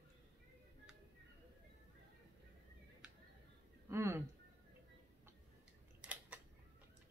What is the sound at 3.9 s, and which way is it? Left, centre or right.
Speech, centre.